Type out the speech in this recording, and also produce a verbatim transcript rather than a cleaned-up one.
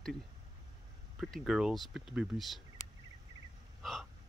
Pretty, pretty girls, pretty babies.